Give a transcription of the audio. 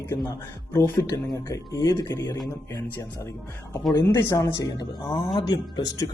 Profit നിങ്ങൾക്ക് ഏത് കരിയറിൽ നിന്നും ഏൺ ചെയ്യാൻ സാധിക്കും. അപ്പോൾ എന്താണ് ചെയ്യേണ്ടത്? ആദ്യം +2.